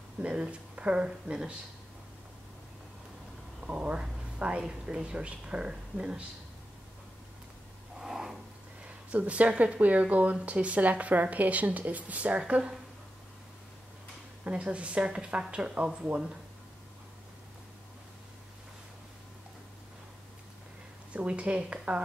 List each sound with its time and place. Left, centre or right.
0.2 s speech: right
3.6 s speech: right
8.0 s a sound: centre
8.8 s a sound: right
9.6 s speech: right
14.4 s speech: right
21.1 s speech: right